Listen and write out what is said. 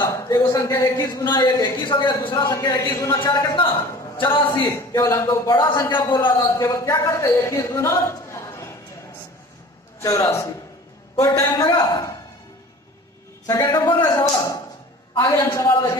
एगो संख्या 21 गुना 1 21 हो गया, दूसरा संख्या 21 गुना 4 कितना 84। केवल हम तो बड़ा संख्या बोल रहा था, केवल क्या करते 21 गुना 84। कोई टाइम लगा? सेकंड नंबर है सवाल। आगे हम सवाल देखें।